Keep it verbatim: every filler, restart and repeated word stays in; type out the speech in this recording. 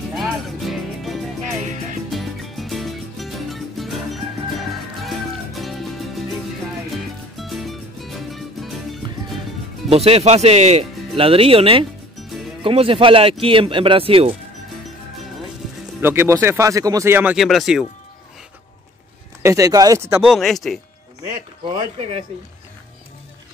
Você faz ladrillo, né? Como se fala aqui em, em Brasil? Lo que você faz, como se chama aqui em Brasil? Este acá, este tá bom, este. O metro? Pode pegar esse aí.